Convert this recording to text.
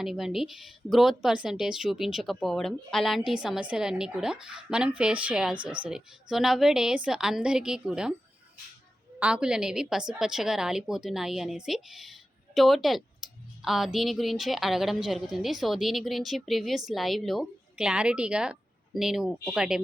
కానివ్వండి, growth percentage చూపించకపోవడం, అలాంటి సమస్యలన్నీ కూడా మనం ఫేస్ చేయాల్సి వస్తుంది. సో నవ్వే డేస్ అందరికీ కూడా ఆకులు అనేవి పసుపచ్చగా రాలిపోతున్నాయి అనేసి టోటల్ దీని గురించే అడగడం జరుగుతుంది. సో దీని గురించి ప్రీవియస్ లైవ్లో క్లారిటీగా నేను ఒక డెమో.